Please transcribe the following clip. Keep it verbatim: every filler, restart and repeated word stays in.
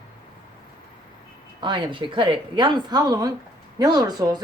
Aynı bu şey kare. Yalnız havlumun ne olursa olsun.